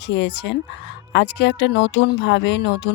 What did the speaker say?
খেয়েছেন। আজকে একটা নতুনভাবে নতুন।